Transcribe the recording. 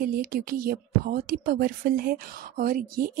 लिए, क्योंकि ये बहुत ही पावरफुल है और ये।